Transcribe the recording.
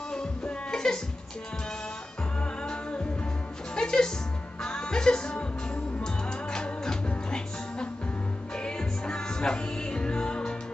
Precious. Precious. Precious. Come, come here. Smell.